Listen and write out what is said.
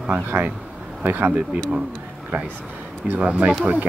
500 before Christ. It was made for.